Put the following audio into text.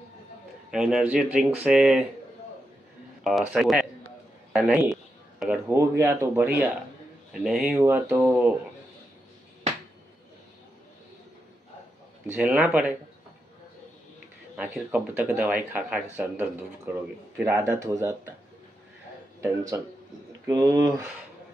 Energy drink से सही है या नहीं। अगर हो गया तो बढ़िया, नहीं हुआ तो झेलना पड़ेगा। आखिर कब तक दवाई खा खा के सर दर्द दूर करोगे, फिर आदत हो जाता टेंशन को।